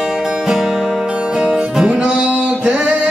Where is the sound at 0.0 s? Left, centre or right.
Centre.